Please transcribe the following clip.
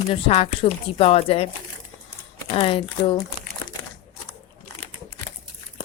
শাক সবজি পাওয়া যায়। তো।